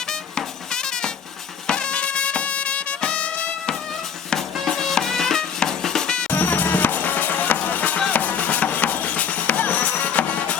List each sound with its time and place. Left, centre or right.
0.1 s music: centre
6.3 s music: left